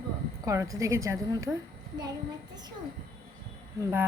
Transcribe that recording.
করো তো দেখি জাদু মতো। দারু মাত্র। বা।